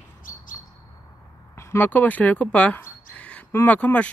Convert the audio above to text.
Ma kho ba shle ko pa. Ma kho ma.